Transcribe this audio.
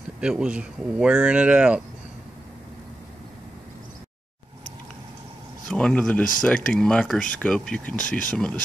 It was wearing it out. So under the dissecting microscope, you can see some of the